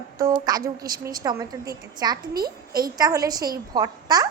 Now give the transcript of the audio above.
তো কাজু কিশমিশ টমেটো দিয়ে একটা চাটনি, এইটা হলে সেই ভর্তা।